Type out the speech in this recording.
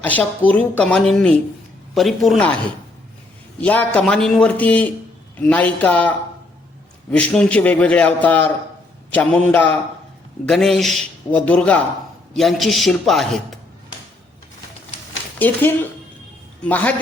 अशा कोरीव कमानींनी परिपूर्ण आहे. या कमानींवरती नायिका, विष्णूंचे वेगवेगळे अवतार, चामुंडा, गणेश व दुर्गा यांची शिल्प आहेत. येथील.